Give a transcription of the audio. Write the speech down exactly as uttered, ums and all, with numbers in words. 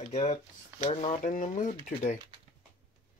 I guess they're not in the mood today.